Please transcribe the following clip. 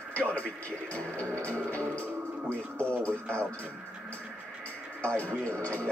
Gotta be kidding. With or without him, I will take that.